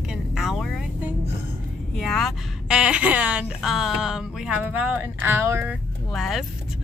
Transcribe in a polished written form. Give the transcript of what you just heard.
An hour, I think. Yeah, and we have about an hour left.